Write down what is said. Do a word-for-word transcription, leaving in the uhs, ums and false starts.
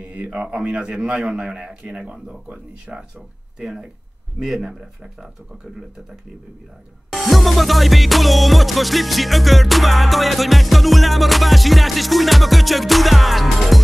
A, amin azért nagyon-nagyon el kéne gondolkodni, srácok. Tényleg, miért nem reflektáltok a körülöttetek lévő világra? Nyomom az ajvékoló, mocskos lipsi ökör dumát, ahelyett, hogy megtanulnám a rovásírást és fújnám a köcsög dudát.